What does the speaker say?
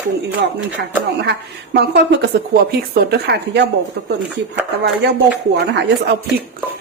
ปรุงอีกรอบหนึ่งค่ะพี่น้องนะคะ บางคนเพิ่นก็สิคั่วพริกสดด้วยค่ะที่ย่าบอกตอนต้นคลิปค่ะแต่ว่าย่าบ่คั่วนะคะย่าจะเอาพริก